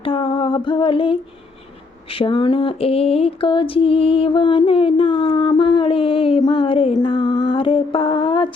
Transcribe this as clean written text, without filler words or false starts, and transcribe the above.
ભલે. ક્ષણ એક જીવન ના મળે, મરનાર.